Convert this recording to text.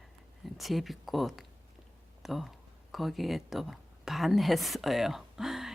제비꽃 또 거기에 또 반했어요.